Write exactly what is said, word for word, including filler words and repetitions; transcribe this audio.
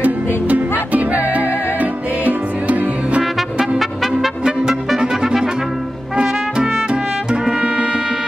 Happy birthday to you.